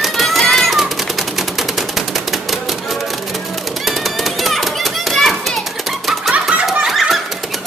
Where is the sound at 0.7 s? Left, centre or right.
Centre.